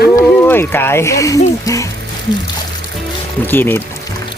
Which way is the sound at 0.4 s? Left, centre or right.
Centre.